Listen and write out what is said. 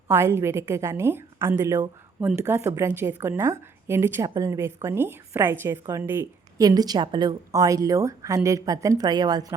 Oil వేడెక్కగానే అందులో ముందుగా శుభ్రం చేసుకున్న ఎండు చేపలను వేసుకొని ఫ్రై చేసుకోండి. ఎండు చేపలు ఆయిల్లో 100% ఫ్రై అవ్వాల్సిన.